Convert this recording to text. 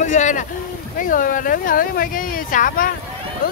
Ghê nè, mấy người mà đứng ở mấy cái sạp á.